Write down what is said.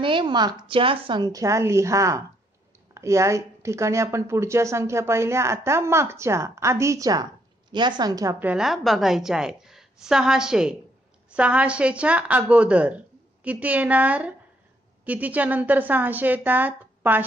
मागच्या संख्या लिहा. या ठिकाणी आपण पुढच्या संख्या पाहिल्या, आता मागच्या आधीच्या या संख्या आपल्याला बघायच्या आहेत. 600, 600च्या अगोदर किती येणार? कितीच्या नंतर 600 येतात?